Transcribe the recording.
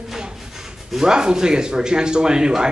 Raffle tickets for a chance to win a new